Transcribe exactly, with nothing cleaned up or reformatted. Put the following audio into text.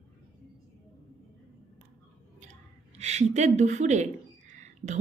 শীতের দুপুরে।